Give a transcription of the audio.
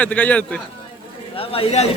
കയ്യെഴുത്ത്.